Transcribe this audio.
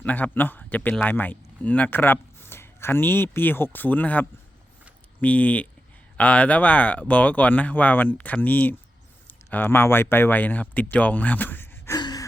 นะครับเนาะจะเป็นลายใหม่นะครับ คันนี้ปี 60 นะครับ มีแต่ว่าบอกไว้ก่อนนะว่าวันคันนี้ มาไวไปไวนะครับ ติดจองนะครับ